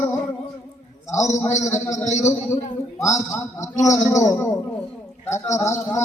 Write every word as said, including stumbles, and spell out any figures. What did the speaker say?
ಸಾವಿರದ ಒಂಬೈನೂರ ಎಪ್ಪತ್ತೈದು ಮಾರ್ಚ್ ಹದಿನೇಳರಂದು ಡಾಕ್ಟರ್ ರಾಜ್ಕುಮಾರ್.